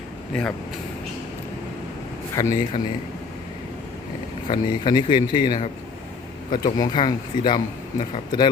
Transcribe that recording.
นี่ครับ คันนี้ คันนี้ คันนี้ คันนี้คือ Entry นะครับ กระจกมองข้างสีดำนะครับ จะได้